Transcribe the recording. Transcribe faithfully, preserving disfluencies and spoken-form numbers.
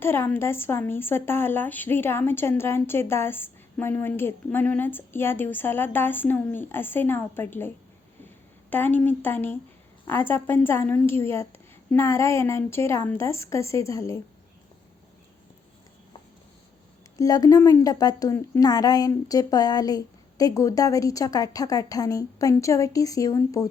रामदास स्वामी स्वतःला श्रीरामचंद्रांचे दास म्हणून घेत, म्हणूनच या दिवसाला दासनवमी असे नाव पडले. त्यानिमित्ताने आज आपण जाणून घेऊयात नारायणांचे रामदास कसे झाले. लग्नमंडपातून नारायण जे पळाले ते गोदावरीच्या काठाकाठाने पंचवटीस येऊन पोहोचले.